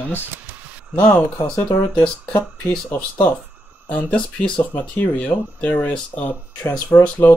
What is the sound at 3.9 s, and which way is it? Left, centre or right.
Speech, left.